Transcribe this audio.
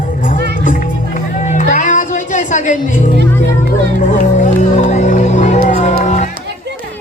टाळ्या वाजवायच्या आहे सगळ्यांनी.